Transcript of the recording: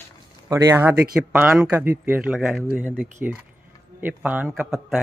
और यहाँ देखिए पान का भी पेड़ लगाए हुए हैं, देखिए ये पान का पत्ता।